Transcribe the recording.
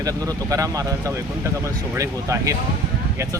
जगद्गुरू तुकाराम महाराजांचा वैकुंठगमन सोहळे होत आहेत. याचं.